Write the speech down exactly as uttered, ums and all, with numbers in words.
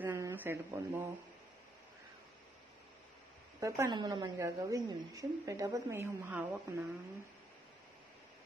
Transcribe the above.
Ng cellphone mo. Pero paano mo naman gagawin yun? Siyempre, dapat may humahawak ng.